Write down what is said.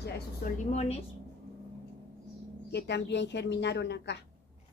Ya esos son limones que también germinaron acá.